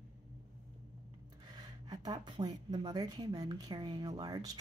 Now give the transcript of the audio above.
At that point, the mother came in carrying a large